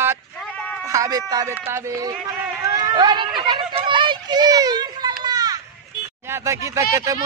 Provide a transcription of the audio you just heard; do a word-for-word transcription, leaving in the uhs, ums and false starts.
Tabe, tabe, tabe. Oh, ternyata kita ketemu.